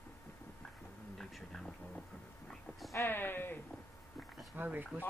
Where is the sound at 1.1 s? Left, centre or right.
Centre.